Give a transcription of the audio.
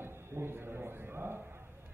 Oui, évidemment, ça va.